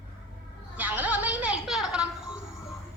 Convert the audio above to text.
ഞങ്ങള് വന്ന ഈ നിലത്ത് കിടക്കണം.